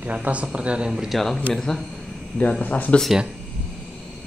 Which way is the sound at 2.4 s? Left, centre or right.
Left.